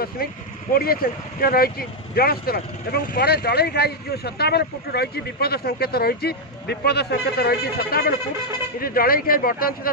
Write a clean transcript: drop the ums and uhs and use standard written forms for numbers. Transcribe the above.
20 centimetre ରହିଛି ଜଳସ୍ତର। ଏବଂ ପରେ ଦଳେଇଘାଇ ଯେଉଁ 57 ଫୁଟ ରହିଛି, ବିପଦ ସଂକେତ ରହିଛି, ବିପଦ ସଂକେତ ରହିଛି 57 ଫୁଟ। କିନ୍ତୁ ଦଳେଇଘାଇ ବର୍ତ୍ତମାନ ସୁଦ୍ଧା।